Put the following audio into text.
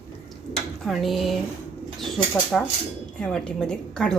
आणि सूप आता ह्या वाटीमध्ये काढू.